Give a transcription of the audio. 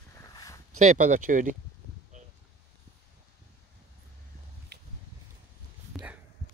Szép ez a csődi.